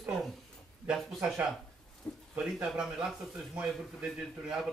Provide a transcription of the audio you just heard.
Om i-a spus așa: Părinte Avrame, lasă să-și moaie vârful degetului în apă.